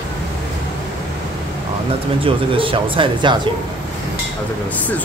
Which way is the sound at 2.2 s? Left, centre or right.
Right.